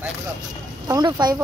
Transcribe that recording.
తమ్ముడు 5.